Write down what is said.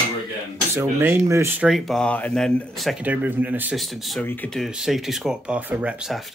Again. So main move straight bar and then secondary movement and assistance. So you could do safety squat bar for reps after.